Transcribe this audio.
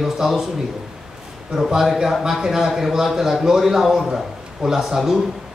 Los Estados Unidos. Pero, Padre, más que nada queremos darte la gloria y la honra por la salud.